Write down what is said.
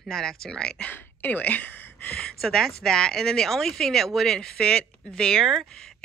Not acting right. Anyway, so that's that. And then the only thing that wouldn't fit there